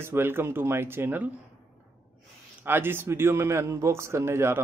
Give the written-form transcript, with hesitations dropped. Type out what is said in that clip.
Welcome to my channel. आज इस video में मैं अनबॉक्स करने जा रहा